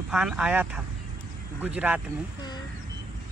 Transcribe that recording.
तूफान आया था गुजरात में।